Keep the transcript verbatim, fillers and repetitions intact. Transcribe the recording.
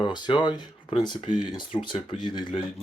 O C I. В принципі, інструкція підійде для.